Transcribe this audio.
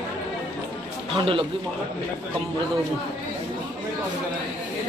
ठंड लग गई कमरे तो।